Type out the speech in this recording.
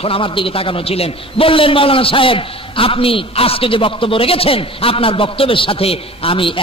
আমার দিকে তাকানো ছিলেন, বললেন, মাওলানা সাহেব, আপনি আজকে যে বক্তব্য রেখেছেন আপনার বক্তব্যের সাথে আমি